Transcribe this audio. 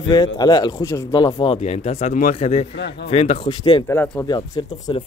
علاء الخشش بتضلها فاضية، انت هسه مؤاخذة في عندك خشتين ثلاث فاضيات، بصير تفصل.